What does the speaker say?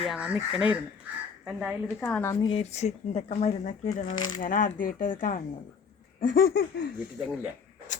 ആവാൻ നിൽക്കണായിരുന്നു. എന്തായാലും ഇത് കാണാമെന്ന് വിചാരിച്ച് എന്തൊക്കെ മരുന്നൊക്കെ ഇടണത് ഞാൻ ആദ്യമായിട്ട് അത് കാണുന്നത്. വീട്ടിൽ തെങ്ങില്ലേ?